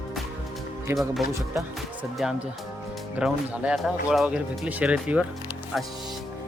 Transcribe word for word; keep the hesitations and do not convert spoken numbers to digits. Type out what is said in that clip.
हे बघा, बघू शकता, सध्या आमच्या ग्राउंड झालं आहे आता. गोळा वगैरे फेकले शर्यतीवर. आज.